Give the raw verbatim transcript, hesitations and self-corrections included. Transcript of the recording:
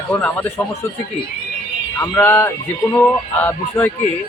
এখন আমাদের সমস্যা হচ্ছে কি, আমরা যে কোনো আহ, বিষয়কে।